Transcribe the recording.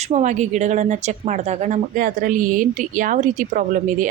ಸೂಕ್ಷ್ಮವಾಗಿ ಗಿಡಗಳನ್ನು ಚೆಕ್ ಮಾಡಿದಾಗ ನಮಗೆ ಅದರಲ್ಲಿ ಯಾವ ರೀತಿ ಪ್ರಾಬ್ಲಮ್ ಇದೆ.